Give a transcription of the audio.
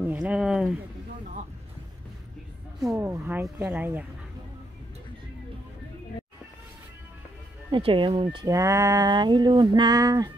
Nhẹ nó ô hai cái lại vậy nó chỉ muốn chia ít luôn na.